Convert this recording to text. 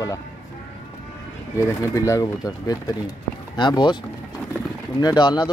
वाला। ये देखें बिल्ला कबूतर बेहतरीन है। बॉस तुमने डालना तो।